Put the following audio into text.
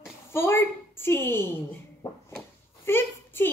14, 15.